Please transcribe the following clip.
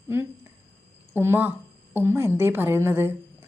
ഉമ്മ, ഉമ്മ എന്തേ പറയുന്നത്?